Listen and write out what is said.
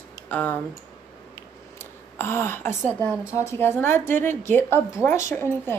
I sat down and talked to you guys, and I didn't get a brush or anything.